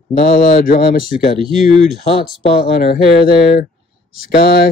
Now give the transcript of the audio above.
Not a lot of drama. She's got a huge hot spot on her hair there. Sky.